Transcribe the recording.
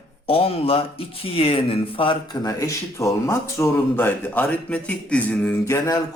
10 ile 2y'nin farkına eşit olmak zorundaydı. Aritmetik dizinin genel